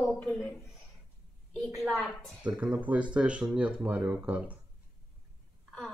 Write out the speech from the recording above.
Играть. Так на PlayStation нет Mario Kart.